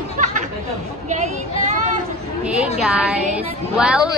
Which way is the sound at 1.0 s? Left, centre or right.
Centre.